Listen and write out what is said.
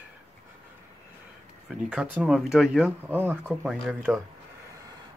Wenn die Katzen mal wieder hier, ah, guck mal hier wieder.